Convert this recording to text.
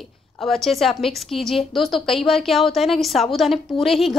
अब अच्छे से आप मिक्स कीजिए। दोस्तों कई बार क्या होता है ना कि साबूदाने पूरे ही